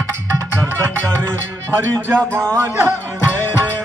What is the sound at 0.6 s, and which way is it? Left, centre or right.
Music, centre.